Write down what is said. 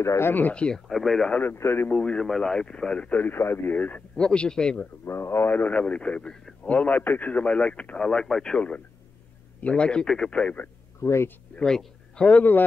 I'm with you. I've made 130 movies in my life out of 35 years. What was your favorite? Oh, I don't have any favorites. All my pictures are like my children. You I can't pick a favorite. Great, great. Hold the line.